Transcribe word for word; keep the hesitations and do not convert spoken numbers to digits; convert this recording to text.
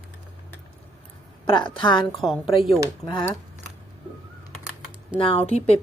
ประธานของประโยคนะคะ noun ที่ไป